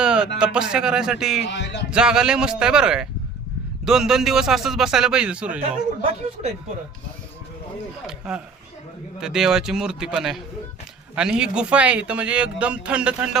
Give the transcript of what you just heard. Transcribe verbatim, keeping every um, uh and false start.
तपस्या करायसाठी जागा लय मस्त आहे बरं काय. दोन दोन दिवस असंच बसायला पाहिजे सूरज भाऊ. हा. त्या देवाची मूर्ती पण आहे आणि ही गुफा आहे इथं, म्हणजे एकदम थंड थंड.